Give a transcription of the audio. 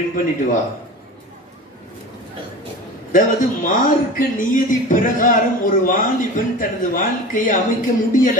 பண்ணிட்டு வா. அதாவது மார்க்க நியதி பிரகாரம் ஒரு வாலிபன் தனது வாழ்க்கையை அமைக்க முடியல.